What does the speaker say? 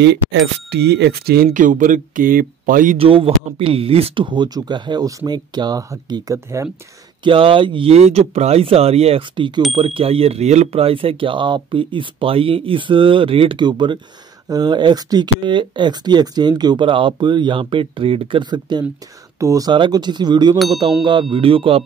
XT exchange के ऊपर के पाई जो वहाँ पे लिस्ट हो चुका है उसमें क्या हकीकत है, क्या ये जो प्राइस आ रही है XT के ऊपर क्या ये रियल प्राइस है, क्या आप इस रेट के ऊपर XT exchange के ऊपर आप यहाँ पे ट्रेड कर सकते हैं। तो सारा कुछ इसी वीडियो में बताऊंगा। वीडियो को आप